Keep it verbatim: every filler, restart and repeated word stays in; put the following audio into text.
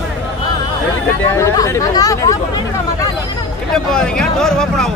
கிட்ட போகாதீங்க, door open ஆகும்.